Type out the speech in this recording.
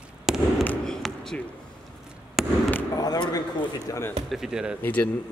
Two. Oh, that would have been cool if he'd done it. If he did it. He didn't.